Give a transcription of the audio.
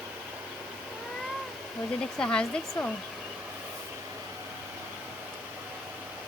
ওই যে দেখছো হাঁস, দেখছো?